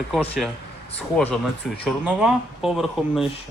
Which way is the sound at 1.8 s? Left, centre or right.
Centre.